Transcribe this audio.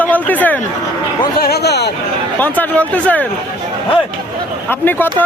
বলতেছেন? 50,000। 50 বলতেছেন? আপনি কত?